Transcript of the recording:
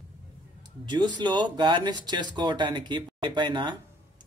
జ్యూస్లో garnish చేసుకోవటానికి పైన.